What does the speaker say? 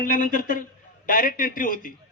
म्हणल्यानंतर तर direct entry होती.